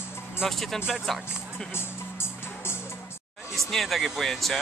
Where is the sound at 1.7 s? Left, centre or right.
Left.